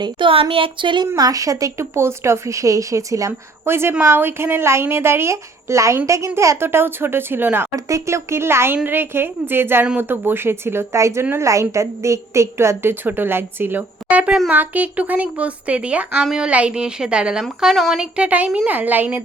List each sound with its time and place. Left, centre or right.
0.0 s speech: right
1.1 s speech: right
3.7 s a woman's voice: right
7.9 s a woman's voice: right; by 17.4 s centre
17.6 s speech: centre; by 19.2 s right